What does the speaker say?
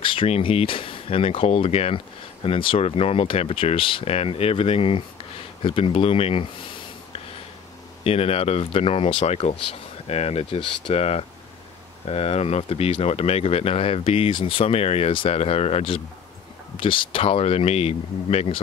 Extreme heat and then cold again, and then sort of normal temperatures, and everything has been blooming in and out of the normal cycles, and it just I don't know if the bees know what to make of it. And I have bees in some areas that are just taller than me, making some